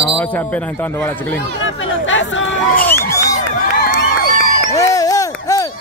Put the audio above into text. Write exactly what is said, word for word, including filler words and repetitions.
No, se apenas entrando, va la chiquilín. ¡Eh, eh, eh!